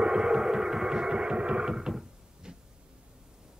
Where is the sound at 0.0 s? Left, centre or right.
Right.